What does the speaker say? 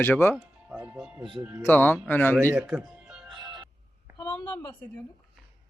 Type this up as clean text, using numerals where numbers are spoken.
Acaba? Pardon, özür dilerim. Tamam, önemli değil. Buraya yakın. Hamamdan bahsediyorduk.